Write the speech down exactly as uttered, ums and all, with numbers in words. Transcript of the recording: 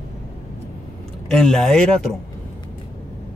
En la era Trump.